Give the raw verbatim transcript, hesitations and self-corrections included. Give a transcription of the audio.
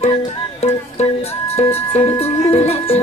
उडु लाग्छ।